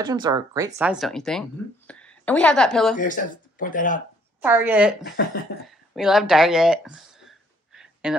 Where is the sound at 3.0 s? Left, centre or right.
Left.